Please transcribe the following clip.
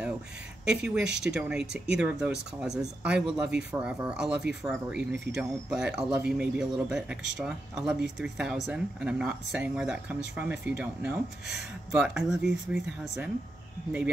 So if you wish to donate to either of those causes, I will love you forever. I'll love you forever even if you don't, but I'll love you maybe a little bit extra. I love you 3000, and I'm not saying where that comes from if you don't know, but I love you 3000. Maybe.